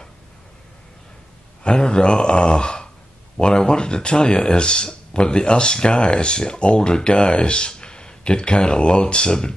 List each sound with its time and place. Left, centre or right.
1.6 s speech: left